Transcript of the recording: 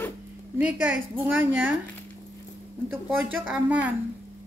Ini guys bunganya untuk pojok aman.